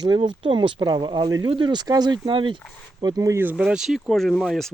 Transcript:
Можливо, в тому справа. Але люди розказують навіть, от мої збирачі, кожен має.